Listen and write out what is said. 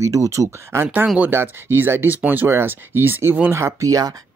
Davido took. And thank God that he is at this point, whereas he is even happier.